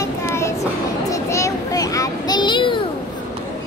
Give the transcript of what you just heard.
Hi guys, today we're at the Louvre.